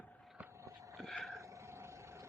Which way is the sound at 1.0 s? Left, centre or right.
Centre.